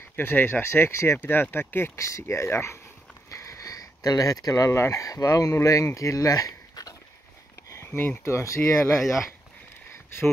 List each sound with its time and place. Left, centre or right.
0.1 s speech: left
1.2 s speech: left
2.0 s speech: left
3.3 s a sound: left
4.6 s speech: left
5.0 s speech: left
8.2 s speech: left
9.0 s speech: centre